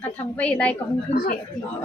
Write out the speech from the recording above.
Ka thangvah e, lai ka hung lhun thei ati.